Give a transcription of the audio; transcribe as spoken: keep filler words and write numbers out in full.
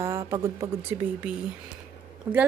Pagod-pagod si baby. Maglalaro.